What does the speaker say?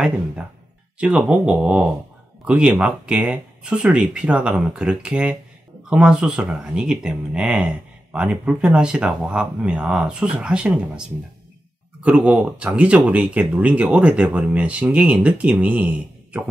됩니다. 찍어보고 거기에 맞게 수술이 필요하다 그러면 그렇게 험한 수술은 아니기 때문에 많이 불편하시다고 하면 수술하시는 게 맞습니다. 그리고 장기적으로 이렇게 눌린 게 오래돼 버리면 신경의 느낌이 조금